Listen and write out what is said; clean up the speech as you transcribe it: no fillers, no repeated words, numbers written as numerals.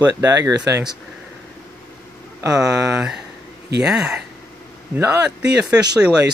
Split dagger things. Yeah. Not the officially